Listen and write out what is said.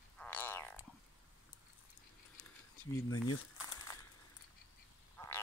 Видно, нет?